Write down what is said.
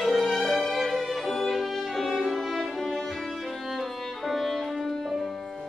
(no speech)